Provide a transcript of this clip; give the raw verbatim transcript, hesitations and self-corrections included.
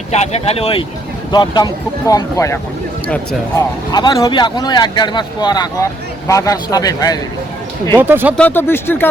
চাষে খালি ওই দরদাম খুব কম কয় এখন। আচ্ছা। হ্যাঁ, আবার হবি এখনো এক দেড় মাস পর, এখন বাজার সাবেক হয়ে যাবে। গত সপ্তাহে তো বৃষ্টির।